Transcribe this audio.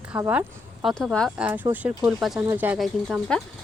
খাবার অথবা সর্ষের খোল পচানোর জায়গায় কিন্তু আমরা।